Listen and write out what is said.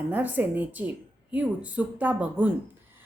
वानरसेनेची ही उत्सुकता बघून.